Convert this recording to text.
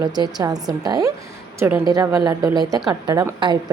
వచ్చే ఛాన్స్ ఉంటాయి. చూడండి, రవ్వ లడ్డూలు అయితే కట్టడం అయిపోయింది.